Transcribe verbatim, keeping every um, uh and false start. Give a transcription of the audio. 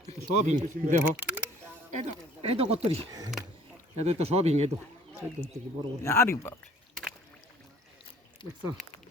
সব হিং দেখো, এই তো এই তো কতরি, এই তো সব হিং, এই তো এই তো বড় বড়। আরে বাপ। দেখছো?